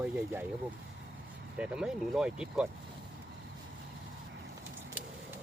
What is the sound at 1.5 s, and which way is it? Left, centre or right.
Speech, centre.